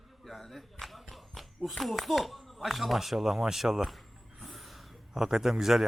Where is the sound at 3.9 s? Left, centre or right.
Centre.